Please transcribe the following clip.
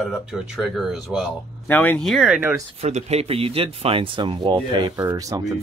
It up to a trigger as well. Now in here, I noticed for the paper, you did find some wallpaper or something.